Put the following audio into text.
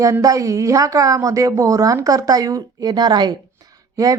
यंदाही ह्या काळामध्ये बोरन्हाण करता येणार आहे. या.